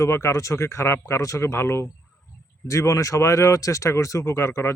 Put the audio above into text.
বা কারো চোখে খারাপ, কারো চোখে ভালো। জীবনে সবাইরও চেষ্টা করছি উপকার করার।